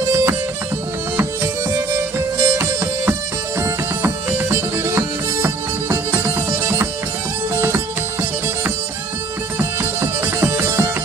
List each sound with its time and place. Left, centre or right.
0.1 s music: right
1.8 s music: right
7.7 s music: right
10.2 s music: right